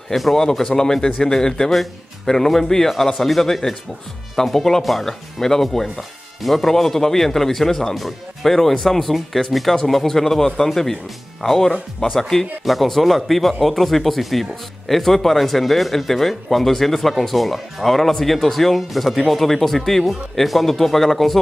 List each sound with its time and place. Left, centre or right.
0.1 s speech: centre